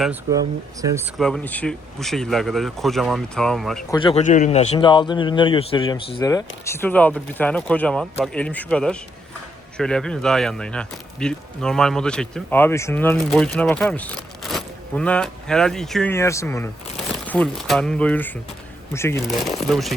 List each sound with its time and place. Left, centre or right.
0.0 s speech: centre
1.2 s speech: centre
3.9 s a man's voice: centre